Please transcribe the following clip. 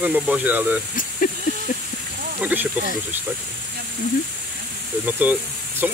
Obozie, ale mogę się powtórzyć, tak? No to co